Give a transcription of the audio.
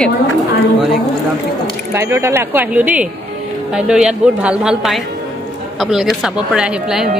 বাইদেউৰ তালৈ আকৌ আহিলোঁ দেই। বাইদেউৰ ইয়াত বহুত ভাল ভাল পায়, আপোনালোকে চাব পাৰে আহি পেলাই।